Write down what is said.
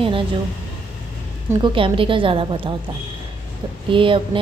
हैं ना जो, इनको कैमरे का ज़्यादा पता होता है, तो ये अपने।